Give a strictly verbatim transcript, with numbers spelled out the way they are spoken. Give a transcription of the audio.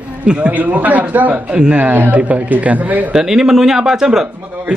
Ya, ilmu kan harus dibagi. Nah, dibagikan. Dan ini menunya apa aja, Bro?